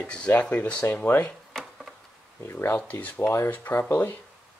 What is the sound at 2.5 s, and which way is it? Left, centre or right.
Speech, left.